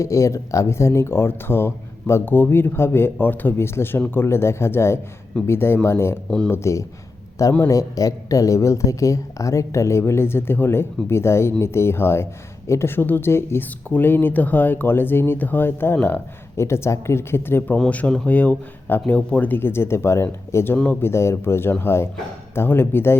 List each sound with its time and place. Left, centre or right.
0.0 s speech: left
17.7 s speech: centre
20.7 s speech: centre
21.0 s speech: left